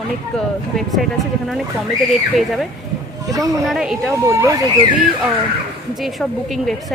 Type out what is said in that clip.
অনেক ওয়েবসাইট আছে যেখানে অনেক কমেতে রেট পেয়ে যাবে। এবং ওনারা এটাও বললো যে যদি যেসব বুকিং ওয়েবসাইট।